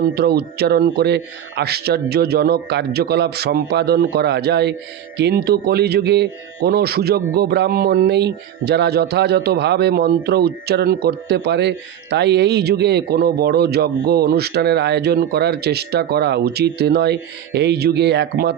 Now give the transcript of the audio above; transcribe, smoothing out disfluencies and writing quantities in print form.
মন্ত্র উচ্চারণ করে আশ্চর্যজনক কার্যকলাপ সম্পাদন করা যায়। কিন্তু কলিযুগে কোনো সুযোগ্য ব্রাহ্মণ নেই যারা যথাযথভাবে মন্ত্র উচ্চারণ করতে পারে। তাই এই যুগে কোনো বড় যজ্ঞ অনুষ্ঠানের আয়োজন করার চেষ্টা করা উচিত নয়। এই যুগে একমাত্র।